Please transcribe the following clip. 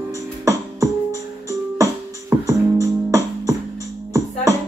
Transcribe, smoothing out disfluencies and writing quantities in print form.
7.